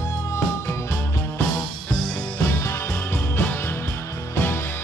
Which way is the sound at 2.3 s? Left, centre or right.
Left.